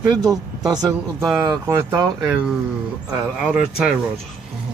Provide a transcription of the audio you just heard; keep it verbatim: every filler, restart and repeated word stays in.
Spindle está, está conectado el, al outer tie rod.